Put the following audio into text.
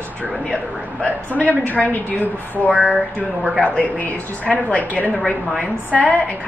Drew in the other room, but something I've been trying to do before doing a workout lately is just kind of like get in the right mindset and